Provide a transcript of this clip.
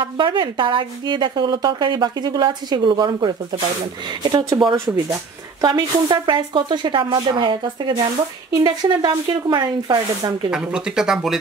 বাড়বেন, তার আগে গিয়ে দেখা গেলো তরকারি বাকি যেগুলো আছে সেগুলো গরম করে ফেলতে পারবেন। এটা হচ্ছে বড় সুবিধা। তো আমি কোনটার প্রাইস কত সেটা আমাদের ভাইয়ের কাছ থেকে জানবো। ইন্ডাকশনের দাম কিরকম আর ইনফ্রারেডের দাম কিরকম? আমি প্রত্যেকটা দাম বলে।